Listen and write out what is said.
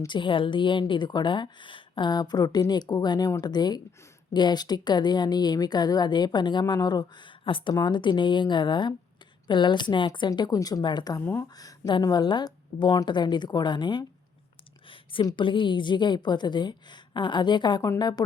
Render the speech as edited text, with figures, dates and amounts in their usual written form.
మంచి హెల్దీ అండి ఇది కూడా. ప్రోటీన్ ఎక్కువగానే ఉంటుంది. గ్యాస్ట్రిక్ అది అని ఏమీ కాదు. అదే పనిగా మనం అస్తమాను తినేయం కదా. పిల్లల స్నాక్స్ అంటే కొంచెం పెడతాము, దానివల్ల బాగుంటుందండి ఇది కూడాని. సింపుల్గా ఈజీగా అయిపోతుంది. అదే కాకుండా ఇప్పుడు.